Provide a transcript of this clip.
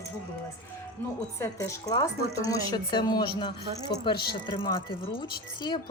Згубилась. Ну, оце теж класно, тому що це можна, по-перше, тримати в ручці.